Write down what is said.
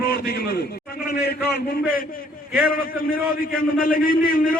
പ്രവർത്തിക്കുന്നത്. സംഘടനയേക്കാൾ മുമ്പേ കേരളത്തിൽ നിരോധിക്കേണ്ടെന്നല്ലെങ്കിൽ ഇന്ത്യയിൽ.